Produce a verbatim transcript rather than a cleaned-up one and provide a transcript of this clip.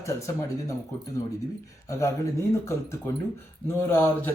ಕೆಲಸ ಮಾಡಿದ್ವಿ, ನಾವು ಕೊಟ್ಟು ನೋಡಿದ್ದೀವಿ. ಹಾಗಾಗಲೇ ನೀನು ಕಲಿತುಕೊಂಡು ನೂರಾರು ಜನ.